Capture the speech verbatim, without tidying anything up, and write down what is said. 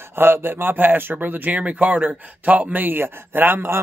uh, that my pastor, Brother Jeremy Carter, taught me that I'm, I'm